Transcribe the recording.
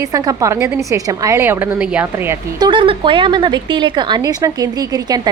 സംഘം പറഞ്ഞതിന് ശേഷം അയാളെ അവിടെ നിന്ന് യാത്രയാക്കി. തുടർന്ന് കൊയാം എന്ന വ്യക്തിയിലേക്ക് അന്വേഷണം കേന്ദ്രീകരിക്കാൻ